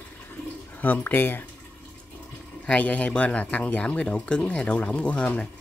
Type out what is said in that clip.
Hôm tre, hai dây hai bên là tăng giảm cái độ cứng hay độ lỏng của hôm nè.